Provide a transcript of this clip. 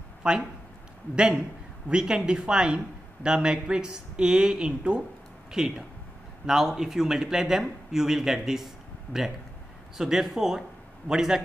Fine. Then we can define the matrix A into theta. Now if you multiply them, you will get this bracket. So therefore, what is the